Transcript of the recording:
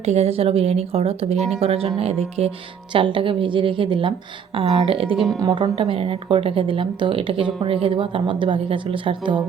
ঠিক আছে চলো বিরিয়ানি করো। তো বিরিয়ানি করার জন্য এদিকে চালটাকে ভেজে রেখে দিলাম, আর এদিকে মটনটা ম্যারিনেট করে রেখে দিলাম। তো এটা কিছুক্ষণ রেখে দেবো, তার মধ্যে বাকি কাজগুলো সারতে হবে।